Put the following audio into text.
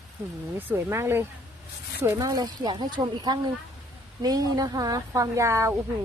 โอ้โหสวยมากเลย สวยมากเลย อยากให้ชมอีกครั้งหนึ่ง นี่นะคะ ความยาวโอ้โห